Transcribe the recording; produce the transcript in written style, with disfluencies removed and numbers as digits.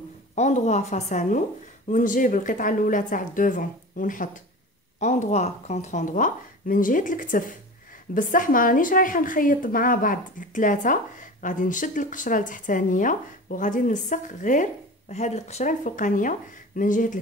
Endroit face à nous، ونجيب القطعة الأولى تاع ال devant ونحط endroit contre endroit من جهة الكتف. بصح ما رانيش رايحة نخيط مع بعض الثلاثة، غادي نشد القشرة التحتانيه وغادي نلصق غير هاد القشرة الفوقانيه من جهة.